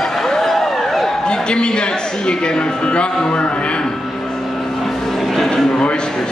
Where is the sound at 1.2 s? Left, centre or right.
Left.